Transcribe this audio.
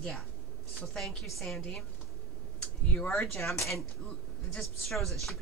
Yeah. So thank you, Sandy. You are a gem, and it just shows that she